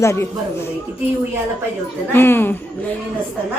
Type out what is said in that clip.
झाली. बरोबर आहे, किती यायला पाहिजे होतं ना. नवीन असताना.